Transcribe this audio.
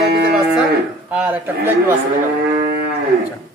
বাচ্চা আর একটা ফ্লেকভি বাচ্চা দেখাবো। আচ্ছা।